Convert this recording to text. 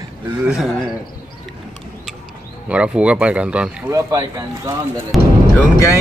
Ahora fuga para el cantón. Fuga para el cantón, dale. Un.